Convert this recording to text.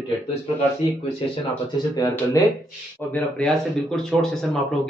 तो इस प्रकार से ये सेशन आप अच्छे से तैयार कर ले और मेरा प्रयास है बिल्कुल शॉर्ट सेशन में आप लोगों।